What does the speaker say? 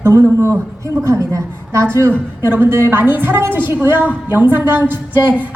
너무너무 행복합니다. 나주 여러분들 많이 사랑해 주시고요. 영산강 축제.